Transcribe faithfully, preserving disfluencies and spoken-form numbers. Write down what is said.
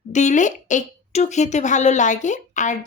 দিলে একটু খেতে ভালো লাগে। আর।